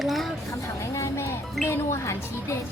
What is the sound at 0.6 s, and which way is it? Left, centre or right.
Speech, left.